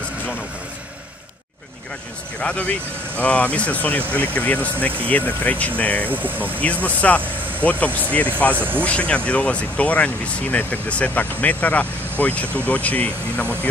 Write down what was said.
Zona u Hrvatskoj. Pripremni građevinski radovi, mislim da su oni otprilike vrijednosti neke 1/3 ukupnog iznosa. Potom slijedi faza bušenja gdje dolazi toranj visine 30 metara koji će tu doći i namontirati.